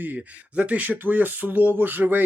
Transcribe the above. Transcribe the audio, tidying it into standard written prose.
За те, що Твоє Слово живе.